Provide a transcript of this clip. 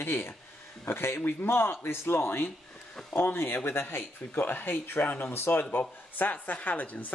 Here. Okay, and we've marked this line on here with a H. We've got a H round on the side of the bulb. So that's the halogen. So